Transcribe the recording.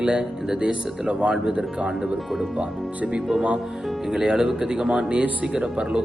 இந்த தேசத்துல வாழ்வதற்கு ஆண்டவர் கொடுப்பார். செபிப்போமா? எங்களை அளவுக்கு அதிகமாக நேசிக்கிற பரலோக.